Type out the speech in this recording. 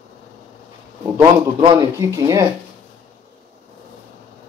O dono do drone aqui, quem é?